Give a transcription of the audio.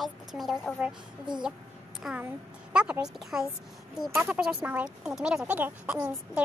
The tomatoes over the bell peppers because the bell peppers are smaller and the tomatoes are bigger. That means they're